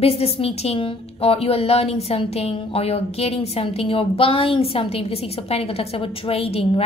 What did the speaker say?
Business meeting, or you are learning something, or you're getting something, you're buying something, because Six of Pentacles talks about trading, right?